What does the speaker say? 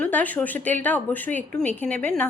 আর সর্ষে তেলটা অবশ্যই একটু মেখে নেবেন, না।